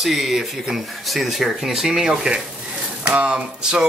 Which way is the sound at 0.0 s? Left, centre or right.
Centre.